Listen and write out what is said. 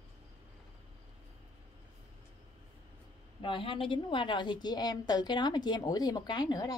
Rồi ha, nó dính qua rồi thì chị em từ cái đó mà chị em ủi thêm một cái nữa đây.